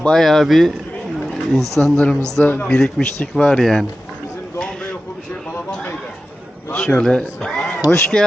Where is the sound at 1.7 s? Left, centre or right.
Centre.